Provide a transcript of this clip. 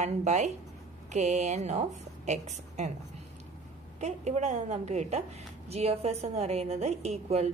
1 by Kn of x എന്ന്. Okay, ഇവിടെ നിന്ന് നമുക്ക് കിട്ടും G of S എന്ന് പറയുന്നത് ഈക്വൽ.